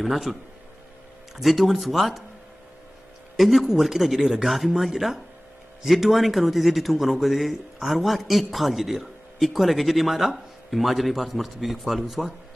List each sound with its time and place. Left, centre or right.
0.0 s a man's voice: centre
3.3 s a man's voice: centre